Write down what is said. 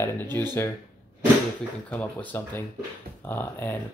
In the juicer and see if we can come up with something and.